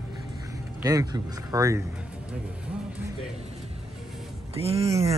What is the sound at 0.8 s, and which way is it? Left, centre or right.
Speech, centre.